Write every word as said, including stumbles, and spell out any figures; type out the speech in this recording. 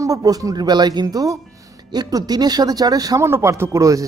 নম্বর প্রশ্নটির বেলায় কিন্তু একটু তিনের সাথে চারের সামান্য পার্থক্য রয়েছে।